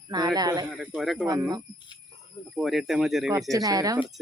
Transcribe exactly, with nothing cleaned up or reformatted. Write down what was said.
നാലാള്. അവരൊക്കെ അവരൊക്കെ വന്നു. അപ്പോൾ ഒരേട്ട് നമ്മൾ ചെറിയ വിശേഷം കുറച്ച് നേരം. കുറച്ച്.